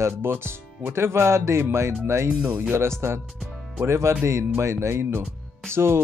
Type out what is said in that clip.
But whatever they mind, now you know, you understand? Whatever they in mind, now you know. So.